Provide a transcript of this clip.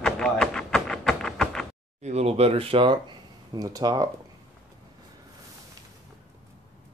Why? A little better shot from the top.